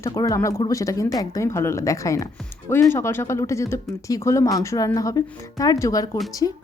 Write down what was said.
করবো আমরা ঘুরবো, সেটা কিন্তু একদমই ভালো দেখায় না। ওই জন্য সকাল সকাল উঠে যেহেতু ঠিক হলো মাংস রান্না হবে, তার জোগাড় করছি।